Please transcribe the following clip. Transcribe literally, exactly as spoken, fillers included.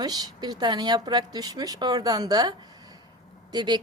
Bir tane yaprak düşmüş. Oradan da bebek.